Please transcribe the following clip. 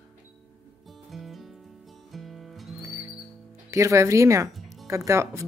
Первое время, когда в